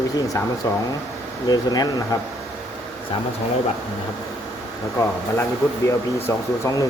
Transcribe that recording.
Switching 3200 Resonance นะครับ 3,200 วัตต์นะครับ แล้วก็ Balanced Input BLP 2021